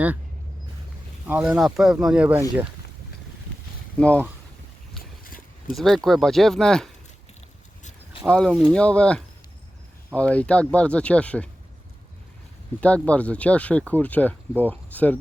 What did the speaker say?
Nie? Ale na pewno nie będzie. No, zwykłe badziewne, aluminiowe, ale i tak bardzo cieszy. I tak bardzo cieszy, kurczę, bo serduszko.